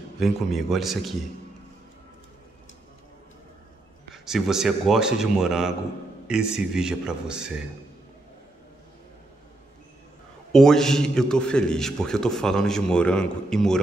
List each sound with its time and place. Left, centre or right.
0.2 s a man's voice: centre
4.1 s a man's voice: centre
10.5 s a man's voice: centre